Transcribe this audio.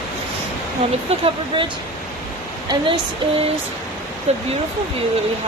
It's the covered bridge, and this is the beautiful view that we have.